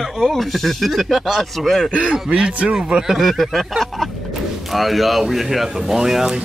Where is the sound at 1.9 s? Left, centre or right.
Right.